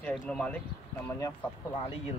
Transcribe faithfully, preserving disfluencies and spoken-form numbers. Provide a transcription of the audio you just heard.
Ya, Ibnu Malik namanya Fathul Aliyil.